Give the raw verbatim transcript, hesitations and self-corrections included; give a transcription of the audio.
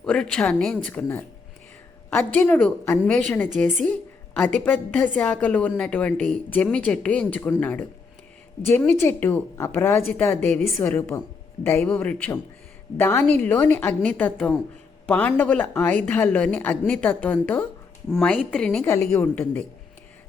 వృక్షాన్ని ఎంచుకున్నారు. అర్జునుడు అన్వేషణ చేసి అతిపెద్ద శాఖలు ఉన్నటువంటి జమ్మి చెట్టు ఎంచుకున్నాడు. జమ్మి చెట్టు అపరాజితాదేవి స్వరూపం, దైవవృక్షం. దానిలోని అగ్నితత్వం పాండవుల ఆయుధాల్లోని అగ్నితత్వంతో మైత్రిని కలిగి ఉంటుంది.